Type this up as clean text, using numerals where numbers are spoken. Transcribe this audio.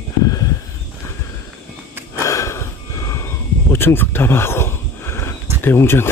5층 석탑하고 대웅전.